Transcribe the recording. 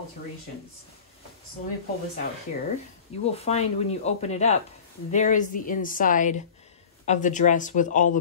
Alterations. So let me pull this out here. You will find when you open it up, there is the inside of the dress with all the